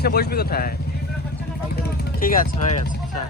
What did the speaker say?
বসবি কোথায়? ঠিক আছে, হয়ে গেছে।